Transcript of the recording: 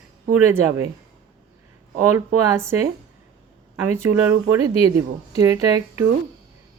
পুড়ে যাবে। অল্প আছে, আমি চুলার উপরে দিয়ে দিব। ট্রেটা একটু।